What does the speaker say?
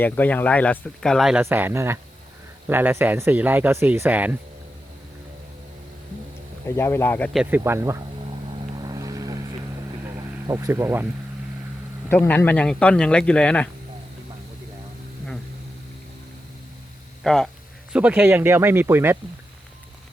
ก็ยังไร่ละก็ไร่ละแสนนะไร่ละแสน4ไร่ก็400,000ระยะเวลาก็70 วันวะ60 กว่าวันตรงนั้นมันยังต้นยังเล็กอยู่เลยนะ ที่มาเมื่อที่แล้ว ก็ซูเปอร์เคอย่างเดียวไม่มีปุ๋ยเม็ด